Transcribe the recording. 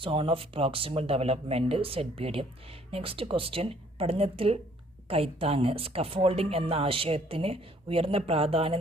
Zone of proximal development, ZPD. Next question, പഠനത്തിൽ കൈത്താങ്, scaffolding എന്ന ആശയത്തിന് ഉയർന്ന പ്രാധാന്യം.